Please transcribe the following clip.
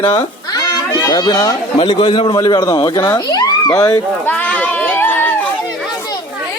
హ్యాపీనా? మళ్ళీ కోసినప్పుడు మళ్ళీ పెడదాం, ఓకేనా? బాయ్.